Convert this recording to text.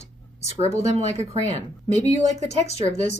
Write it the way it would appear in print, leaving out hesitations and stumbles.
Scribble them like a crayon. Maybe you like the texture of this.